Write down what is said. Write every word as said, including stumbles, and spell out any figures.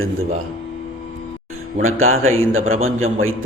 எழுந்து வா. உனக்காக இந்த பிரபஞ்சம் வைத்து.